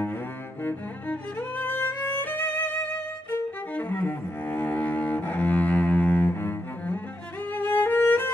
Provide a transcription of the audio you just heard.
(no speech)